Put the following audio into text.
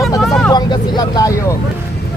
Taga Zamboanga sila tayo.